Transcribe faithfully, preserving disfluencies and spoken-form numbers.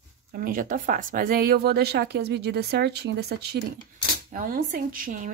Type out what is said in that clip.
Pra mim já tá fácil. Mas aí eu vou deixar aqui as medidas certinho dessa tirinha. É um centímetro.